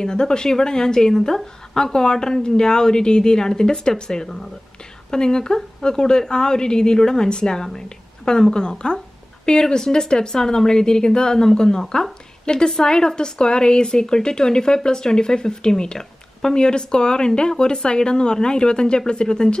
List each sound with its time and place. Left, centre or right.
0.0 s a woman's voice: centre